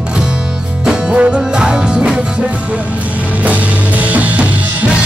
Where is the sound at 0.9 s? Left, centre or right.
Centre.